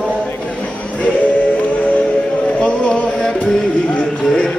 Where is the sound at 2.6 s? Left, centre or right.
Centre.